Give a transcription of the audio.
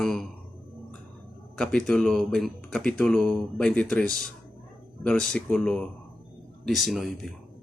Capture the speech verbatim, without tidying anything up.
Kapitulo Kapitulo twenty-three, versikulo nineteen.